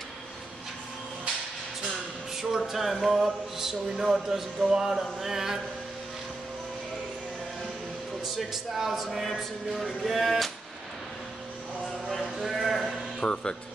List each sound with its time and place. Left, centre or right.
2.6 s speech: centre
8.4 s speech: centre
9.2 s speech: centre
11.8 s a sound: centre
12.4 s speech: centre
13.2 s speech: centre